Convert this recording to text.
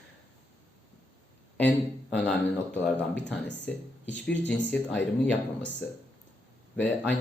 En önemli noktalardan bir tanesi hiçbir cinsiyet ayrımı yapmaması ve aynı